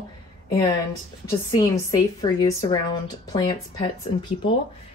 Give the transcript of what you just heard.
And just seems safe for use around plants, pets, and people.